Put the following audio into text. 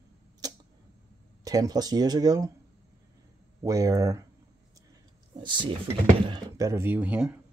10 plus years ago, where, let's see if we can get a better view here.